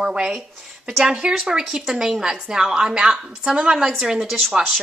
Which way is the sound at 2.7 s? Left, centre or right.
Right.